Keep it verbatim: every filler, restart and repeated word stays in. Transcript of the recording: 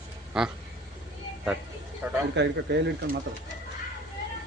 ಹಾಂ. ಹಿಡ್ಕ ಹಿಡ್ಕ, ಕೈಯಲ್ಲಿ ಹಿಡ್ಕೊಂಡು ಮಾತಾಡು.